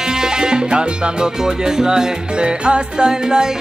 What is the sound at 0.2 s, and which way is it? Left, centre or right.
Music, centre.